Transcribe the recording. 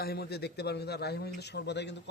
রাহিমণিতে দেখতে পারবেন কিন্তু রাহিমণি কিন্তু সর্বদাই কিন্তু।